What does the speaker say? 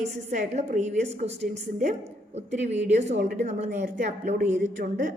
Basis ആയിട്ടുള്ള previous ക്വസ്റ്റ്യൻസിന്റെ ഒത്തിരി videos already നമ്മൾ നേരത്തെ അപ്ലോഡ് ചെയ്തിട്ടുണ്ട്.